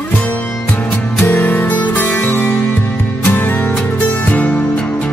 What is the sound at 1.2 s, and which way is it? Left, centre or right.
Music, centre.